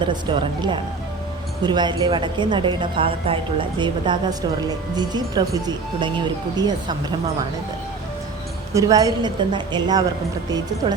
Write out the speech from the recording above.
റെസ്റ്റോറൻറ്റിലാണ്. ഗുരുവായൂരിലെ വടക്കേ നടയുടെ ഭാഗത്തായിട്ടുള്ള ജയപതാക സ്റ്റോറിലെ ജിജി പ്രഭുജി തുടങ്ങിയ ഒരു പുതിയ സംരംഭമാണിത്. ഗുരുവായൂരിലെത്തുന്ന എല്ലാവർക്കും, പ്രത്യേകിച്ച് തുളസി